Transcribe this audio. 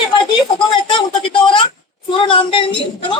Bagi sokong letter untuk kita orang suruh nak ambil ni, tengok.